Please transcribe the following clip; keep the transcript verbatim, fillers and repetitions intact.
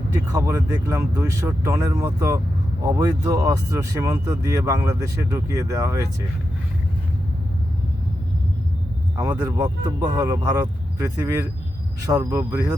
একটি খবরে দেখলাম দুইশো টনের মতো অবৈধ অস্ত্র সীমান্ত দিয়ে বাংলাদেশে ঢুকিয়ে দেওয়া হয়েছে। আমাদের বক্তব্য হলো, ভারত পৃথিবীর সর্ববৃহৎ।